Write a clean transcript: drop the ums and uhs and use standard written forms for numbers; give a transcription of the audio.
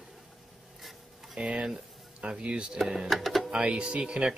And I've used an IEC connector.